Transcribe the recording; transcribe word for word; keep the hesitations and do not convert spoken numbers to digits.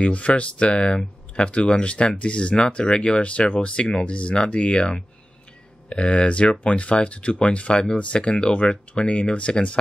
You first uh, have to understand this is not a regular servo signal. This is not the um, uh, zero point five to two point five millisecond over twenty milliseconds.